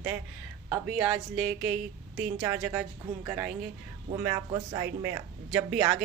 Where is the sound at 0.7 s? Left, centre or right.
Centre.